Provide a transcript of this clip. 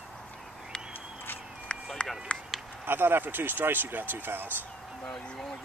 I thought you got it. I thought after two strikes you got two fouls. No, you only.